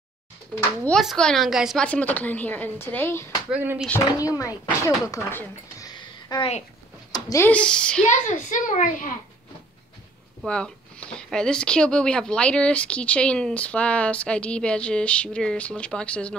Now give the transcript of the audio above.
What's going on, guys? Massimo Clan here, and today we're going to be showing you my Kill Bill collection. Alright, this... He has a samurai hat. Wow. Alright, this is Kill Bill. We have lighters, keychains, flask, ID badges, shooters, lunchboxes, and